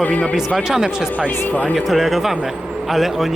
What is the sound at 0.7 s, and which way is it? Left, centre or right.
Speech, centre.